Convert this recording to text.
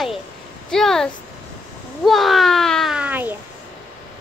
Just why?